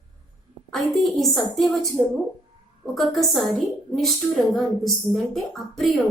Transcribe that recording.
అయితే ఈ సత్యవచనము ఒక్కొక్కసారి నిష్ఠూరంగా అనిపిస్తుంది, అంటే అప్రియంగా.